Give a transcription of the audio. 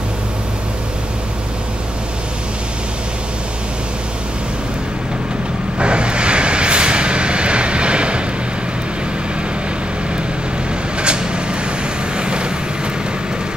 (no speech)